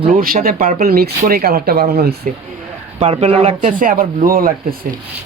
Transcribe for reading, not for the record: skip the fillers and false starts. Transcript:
ব্লুর সাথে purple mix করে এই কালারটা বানানো হয়েছে। পার্পেলও লাগতেছে, আবার ব্লুও লাগতেছে।